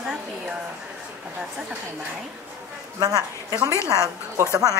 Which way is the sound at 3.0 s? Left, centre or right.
Right.